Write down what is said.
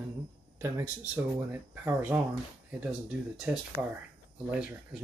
And that makes it so when it powers on, it doesn't do the test fire, the laser, because